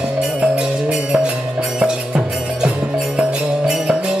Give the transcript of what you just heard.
Hare Rama, Rama.